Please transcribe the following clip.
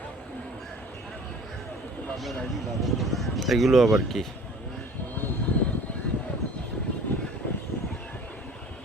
এগুলো আবার কি?